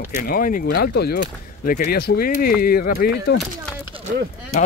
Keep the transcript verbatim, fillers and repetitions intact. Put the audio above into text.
Que no hay ningún alto. Yo le quería subir y rapidito. No.